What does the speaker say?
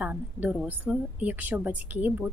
Стане дорослою, якщо батьки будуть.